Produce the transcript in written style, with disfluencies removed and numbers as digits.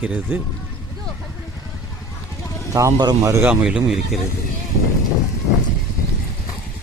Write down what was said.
இருக்கிறது. தாம்பரம் அருகாமையிலும் இருக்கிறது.